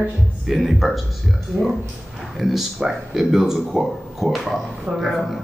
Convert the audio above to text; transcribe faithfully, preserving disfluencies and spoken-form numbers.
Then they purchase, yes. Yeah. And it's like, it builds a core, core following, For real. definitely.